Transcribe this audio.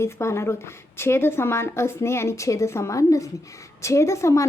पाहणार आहोत छेद समान असणे आणि छेद समान नसणे. छेद समान.